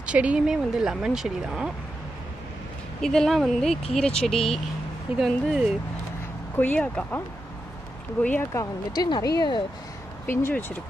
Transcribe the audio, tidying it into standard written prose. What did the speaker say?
செடியுமே வந்து லெமன் செடி தான். இதெல்லாம் வந்து கீரை செடி. இது வந்து கொய்யாக்காய். கொய்யாக்காய் வந்துட்டு நிறைய பிஞ்சு வச்சுருக்கு.